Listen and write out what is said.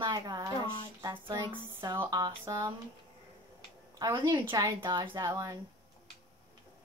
My gosh, Dodge, that's like so awesome. I wasn't even trying to dodge that one.